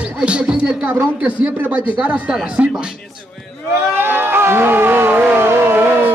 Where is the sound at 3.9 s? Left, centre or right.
Right.